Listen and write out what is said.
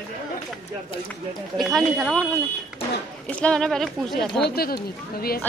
लिखा नहीं था ना उन्होंने, इसलिए मैंने पहले पूछ लिया था। बोलते तो नहीं कभी ऐसा।